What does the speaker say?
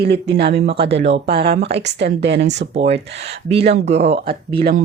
Pilit din namin makadalo para maka-extend din ng support bilang guro at bilang